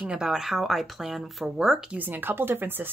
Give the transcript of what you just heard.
About how I plan for work using a couple different systems.